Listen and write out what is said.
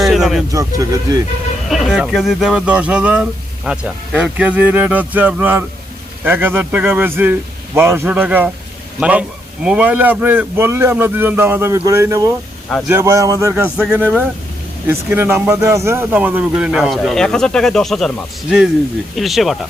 এই দেখেন চকচকে। জি, এক কেজি দেবে 10,000। আচ্ছা। এর কেজি রেট হচ্ছে আপনার 1000 টাকা বেশি, 1200 টাকা। মানে মোবাইলে আপনি বললে আমরা দুজন দামাদামি করেই নেব। যে ভাই আমাদের কাছ থেকে নেবে, স্ক্রিনে নাম্বার দেওয়া আছে, দামাদামি করে নেওয়া যাবে। 1000 টাকায় 10,000 মাছ। জি জি জি। ইলশে বাটা।